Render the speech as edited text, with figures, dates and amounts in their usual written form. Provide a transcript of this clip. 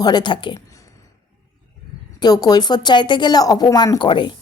ঘরে থাকে। কেউ কৈফত চাইতে গেলে অপমান করে।